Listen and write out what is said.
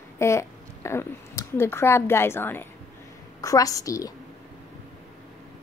The crab guy's on it. Krusty.